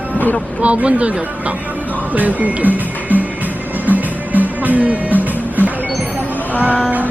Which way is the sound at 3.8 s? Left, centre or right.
Right.